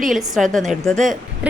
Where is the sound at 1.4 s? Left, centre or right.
Centre.